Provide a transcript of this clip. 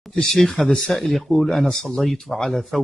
الشيخ، هذا السائل يقول: أنا صليت على ثوب.